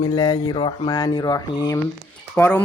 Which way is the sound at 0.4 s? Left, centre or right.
Left.